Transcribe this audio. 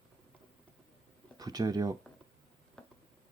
부재력.